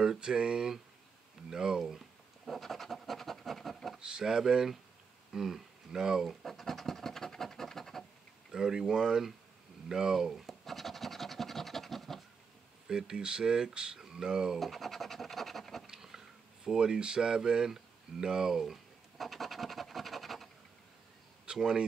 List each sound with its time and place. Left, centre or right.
0.0 s speech: centre
4.0 s speech: centre
6.4 s scratch: centre
8.5 s speech: centre
9.8 s scratch: centre
12.8 s speech: centre
14.6 s speech: centre
15.9 s a sound: centre
16.6 s speech: centre
21.5 s speech: centre